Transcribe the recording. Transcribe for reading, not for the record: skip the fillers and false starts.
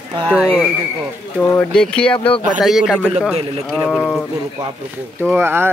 तो देखिए आप लोग बताइए कमेंट को। रुको, रुको, आप रुको। तो।